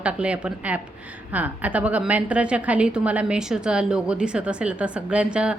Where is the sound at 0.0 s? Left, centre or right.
Centre.